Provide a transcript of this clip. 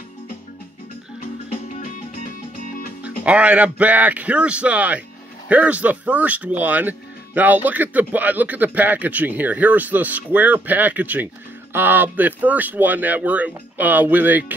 All right, I'm back. Here's the first one. Now look at the packaging here. Here's the square packaging. The first one that we're with a